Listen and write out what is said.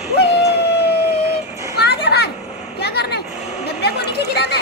आ गया बाहर। क्या करना है? डब्बे को नीचे गिराना है।